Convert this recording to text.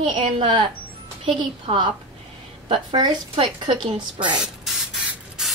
In the Piggy Pop, but first put cooking spray.